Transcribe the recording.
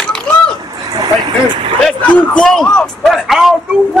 That's new growth. That's all new.